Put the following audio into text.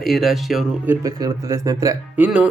ಈ ರಾಶಿಯವರು ಇರಬೇಕಾಗಿರುತ್ತದೆ ಸ್ನೇಹಿತರೆ. ಇನ್ನು.